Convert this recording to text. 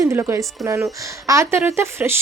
ఇందులోకి వేసుకున్నాను. ఆ తర్వాత ఫ్రెష్.